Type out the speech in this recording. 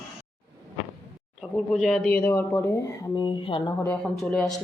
ঠাকুর পূজা দিয়ে দেওয়ার পরে আমি রান্নাঘরে এখন চলে আসলাম।